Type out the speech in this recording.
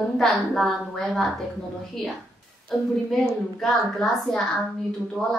La nueva tecnología. En primer lugar, gracias a mi tutora.